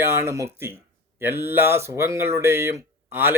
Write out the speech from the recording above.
മുക്തി. എല്ലാ സുഖങ്ങളുടെയും.